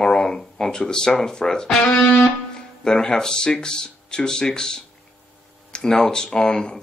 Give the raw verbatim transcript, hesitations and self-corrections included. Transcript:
On onto the seventh fret. Then we have six, two, six notes on.